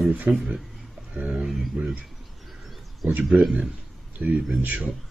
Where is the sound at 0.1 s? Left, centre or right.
Right.